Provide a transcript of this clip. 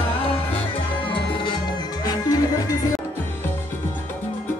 (no speech)